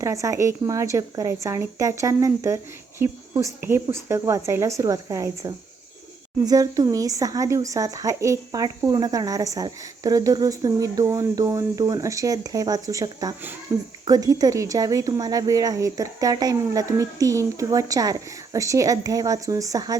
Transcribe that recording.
मंत्राचा एक माळ जप करायचा आणि त्याच्यानंतर हे पुस्तक वाचायला सुरुवात करायचं. जर तुम्ही 6 दिवसात हा एक पाठ पूर्ण करणार असाल तर दररोज तुम्ही 2 2 2 असे अध्याय वाचू शकता. कधीतरी ज्यावेळी तुम्हाला वेळ आहे तर त्या टायमिंगला तुम्ही 3 किंवा 4 असे अध्याय वाचून 6.